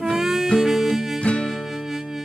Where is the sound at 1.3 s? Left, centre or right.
Left.